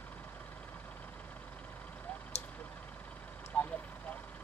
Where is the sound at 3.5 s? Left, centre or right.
Centre.